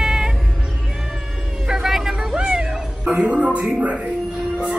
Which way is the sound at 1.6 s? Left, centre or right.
Centre.